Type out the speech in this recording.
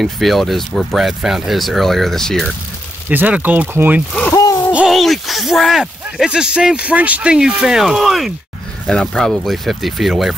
Field is where Brad found his earlier this year. Is that a gold coin? Oh, holy crap! It's the same French thing you found! Coin! And I'm probably 50 feet away.